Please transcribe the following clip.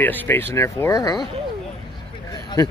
Bit of space in there for her, huh?